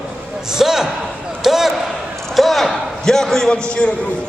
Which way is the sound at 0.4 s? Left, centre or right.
Centre.